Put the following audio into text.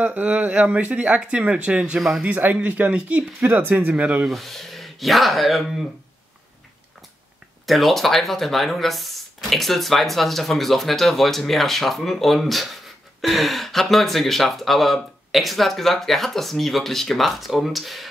Er möchte die Actimel Challenge machen, die es eigentlich gar nicht gibt. Bitte erzählen Sie mehr darüber. Ja, der Lord war einfach der Meinung, dass Excel 22 davon gesoffen hätte, wollte mehr schaffen und hat 19 geschafft. Aber Excel hat gesagt, er hat das nie wirklich gemacht und